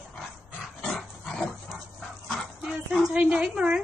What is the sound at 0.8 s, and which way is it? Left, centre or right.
Dog, centre.